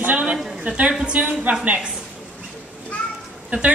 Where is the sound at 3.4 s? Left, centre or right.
Right.